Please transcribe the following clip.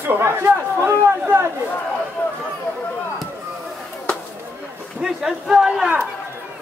Сейчас, помогай сзади! Нижче, Саня!